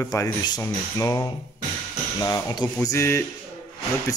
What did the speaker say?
On va parler de chambre maintenant. On a entreposé notre petit.